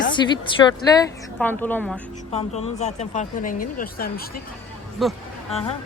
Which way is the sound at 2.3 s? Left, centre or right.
Left.